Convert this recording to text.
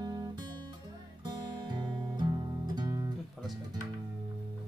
Palas.